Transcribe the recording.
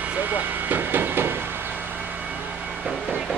C'est quoi?